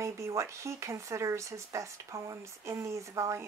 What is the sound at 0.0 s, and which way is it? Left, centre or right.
A woman's voice, right.